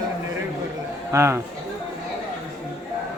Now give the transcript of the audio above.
நிறைவு பெறல. ஆ.